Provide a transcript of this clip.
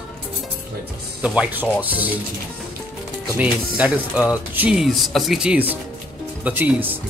White sauce. The white sauce. The main cheese. The main, that is cheese, asli cheese. The cheese.